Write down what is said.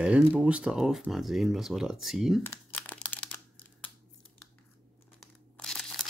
Wellenbooster auf. Mal sehen, was wir da ziehen.